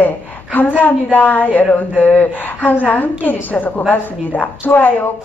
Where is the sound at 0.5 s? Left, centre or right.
Left.